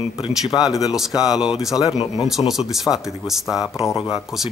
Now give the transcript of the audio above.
Principali dello scalo di Salerno non sono soddisfatti di questa proroga così